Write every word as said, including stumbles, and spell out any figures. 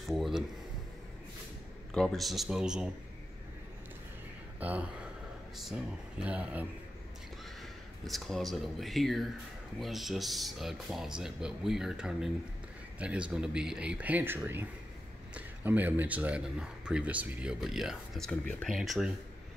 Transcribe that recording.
For the garbage disposal. Uh, so yeah, um, this closet over here was just a closet, but we are turning, that is gonna be a pantry. I may have mentioned that in a previous video, but yeah, that's gonna be a pantry.